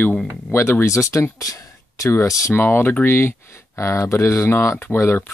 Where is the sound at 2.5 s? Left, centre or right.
Left.